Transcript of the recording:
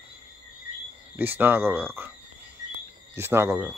This not gonna work. This not gonna work.